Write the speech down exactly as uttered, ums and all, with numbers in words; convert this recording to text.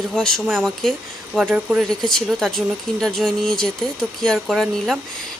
হওয়ার সময় আমাকে অর্ডার করে রেখেছিল তার জন্য কিন্ডার জয় নিয়ে যেতে, তো কি আর করা, নিলাম।